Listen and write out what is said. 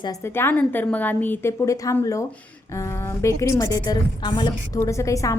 असतं. त्यानंतर मग आम्ही इथे पुढे थांबलो बेकरीमध्ये, तर आम्हाला थोडंसं काही सामान.